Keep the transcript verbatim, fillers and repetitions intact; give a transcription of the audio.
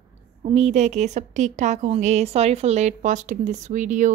उम्मीद है कि सब ठीक ठाक होंगे। Sorry for late posting this video.